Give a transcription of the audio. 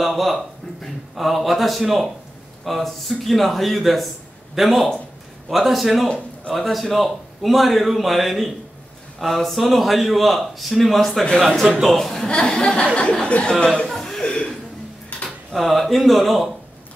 は私の好きな俳優です。でも、私の生まれる前にその俳優は死にましたから、ちょっとインドの。